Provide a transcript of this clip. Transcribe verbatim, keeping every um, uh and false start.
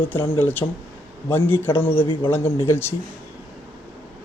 நான்கு லட்சம் வங்கி கடனுதவி வழங்கும் நிகழ்ச்சி.